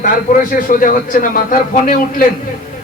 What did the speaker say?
তারপরে সে সোজা হচ্ছে না, মাথার ফনে উঠলেন।